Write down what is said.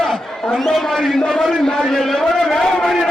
அந்த மாதிரி இந்த மாதிரி நான் வேற மாதிரி.